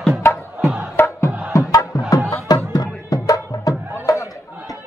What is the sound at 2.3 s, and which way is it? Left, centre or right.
Music, left.